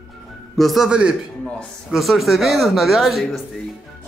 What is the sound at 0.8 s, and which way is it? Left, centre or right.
Speech, centre.